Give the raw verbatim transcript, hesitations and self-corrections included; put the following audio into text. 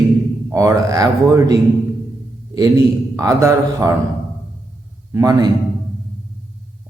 Or avoiding any other harm, মানে।